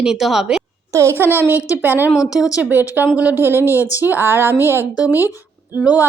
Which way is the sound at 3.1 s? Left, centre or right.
Right.